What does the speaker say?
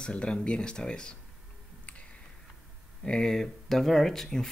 Saldrán bien esta vez. The Verge.